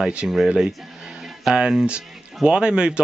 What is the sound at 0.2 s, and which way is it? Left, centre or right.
Speech, centre.